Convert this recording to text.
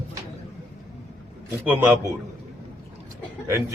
उपमहापौर यांची.